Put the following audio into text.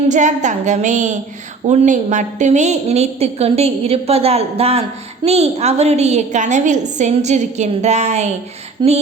தங்கமே. உன்னை மட்டுமே நினைத்து கொண்டு இருப்பதால் தான் நீ அவருடைய கனவில் சென்றிருக்கின்றாய். நீ.